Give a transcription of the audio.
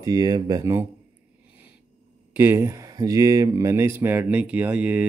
ये है बहनों कि ये मैंने इसमें ऐड नहीं किया, ये।